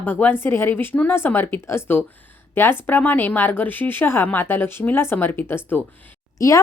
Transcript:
भगवान श्रीहरी विष्णूंना समर्पित असतो, त्याचप्रमाणे मार्गशीर्ष हा माता लक्ष्मीला समर्पित असतो. या.